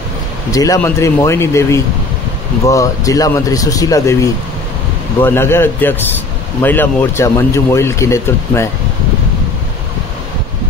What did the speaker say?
जिला मंत्री मोहिनी देवी व जिला मंत्री सुशीला देवी व नगर अध्यक्ष महिला मोर्चा मंजू मोहिल के नेतृत्व में।